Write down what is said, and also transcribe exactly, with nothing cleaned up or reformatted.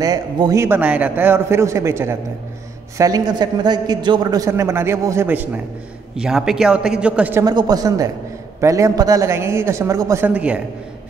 है वो ही बनाया जाता है और फिर उसे बेचा जाता है। सेलिंग कंसेप्ट में था कि जो प्रोड्यूसर ने बना दिया वो उसे बेचना है। यहाँ पे क्या होता है कि जो कस्टमर को पसंद है, पहले हम पता लगाएंगे कि कस्टमर को पसंद क्या है।